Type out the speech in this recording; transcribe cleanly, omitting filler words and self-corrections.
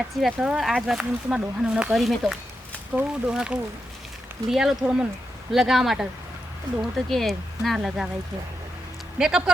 સાચી વાત હો, આજ વાત મેં તમારા ડોહાને હમણાં કરી. મેં તો કહું ડોહા, કહું લઈ આલો થોડો મને લગાવવા માટે, તો ડોહો તો કે ના લગાવાય કે મેકઅપ.